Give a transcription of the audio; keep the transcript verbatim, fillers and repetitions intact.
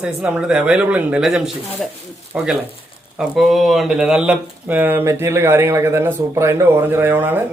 Size നമ്മുടെ available ഉണ്ട് അല്ലേ ജംഷി? അതെ. ഓക്കെ അല്ലേ? അപ്പോൾ ഉണ്ടല്ലേ, നല്ല മെറ്റീരിയൽ കാര്യങ്ങളൊക്കെ തന്നെ സൂപ്പർ ആയിട്ട് ഓറഞ്ച് റയോൺ ആണ്.